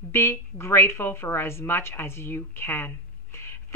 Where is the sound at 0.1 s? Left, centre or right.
Left.